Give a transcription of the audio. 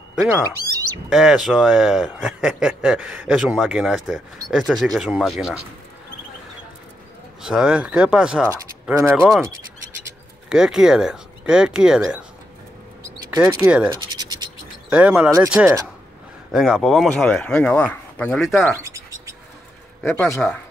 Venga. Eso es. Es un máquina este. Este sí que es un máquina. ¿Sabes qué pasa, renegón? ¿Qué quieres? ¿Qué quieres? ¿Qué quieres? Mala leche. Venga, pues vamos a ver. Venga, va. Españolita. ¿Qué pasa?